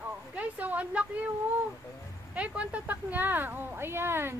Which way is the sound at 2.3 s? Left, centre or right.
Centre.